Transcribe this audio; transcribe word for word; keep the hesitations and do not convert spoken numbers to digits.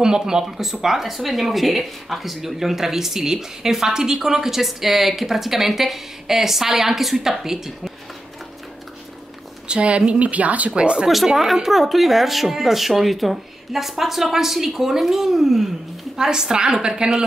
Mop mop, questo qua, adesso andiamo a vedere, sì. Ah, che li, li ho intravisti lì, e infatti dicono che, c'è, eh, che praticamente eh, sale anche sui tappeti. Cioè, mi, mi piace questa. Oh, questo qua è un prodotto diverso dal eh, sì. solito. La spazzola qua in silicone mi, mi pare strano perché non lo